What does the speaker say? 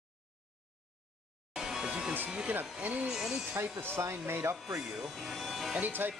As you can see, you can have any type of sign made up for you, any type.